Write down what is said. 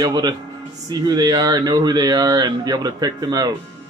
Be able to see who they are, know who they are, and be able to pick them out.